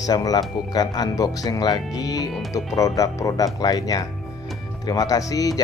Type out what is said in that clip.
Bisa melakukan unboxing lagi untuk produk-produk lainnya. Terima kasih.